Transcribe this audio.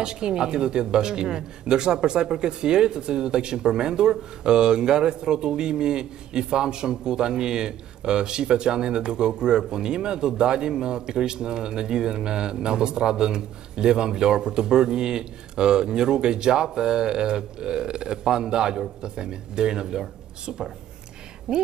Bashkimi. Atje do të jetë bashkimi. Ndërsa për sa i përket Fierit, të cilin do ta kishim përmendur, nga rrethrrotullimi i famshëm ku tani shifet që janë ende duke u kryer punime, do të dalim pikërisht në lidhjen me autostradën Levan Vlorë për të bërë një rrugë e gjatë e pandalur, të themi, deri në Vlorë. Super.